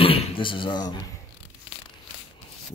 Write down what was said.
This is